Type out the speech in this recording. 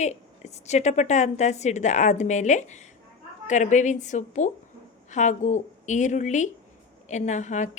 ಚಟಪಟ ಅಂತ ಸಿಡ್ದ ಆದಮೇಲೆ ಕರಿಬೇವಿನ ಸೊಪ್ಪು ಹಾಗೂ ಈರುಳ್ಳಿಯನ್ನು ಹಾಕಿ.